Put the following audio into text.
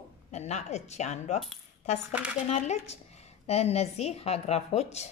እና እቺ አንዷ ታስፈልገናለች። እነዚህ ሀግራፎች።